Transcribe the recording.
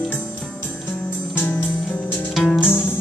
(no speech)